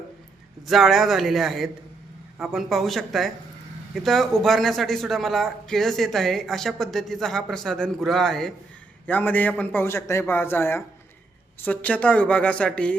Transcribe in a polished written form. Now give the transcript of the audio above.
जाळ्या झालेल्या आहेत. आपण पाहू शकताय, इथं उभारण्यासाठी सुद्धा मला किळस येत आहे. अशा पद्धतीचा हा प्रसाधन गृह आहे. यामध्ये आपण पाहू शकता, हे पहा जाळ्या स्वच्छता विभागासाठी.